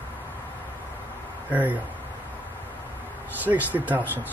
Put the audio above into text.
There you go. 60 thousandths.